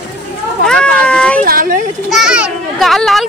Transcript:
গাল লাল।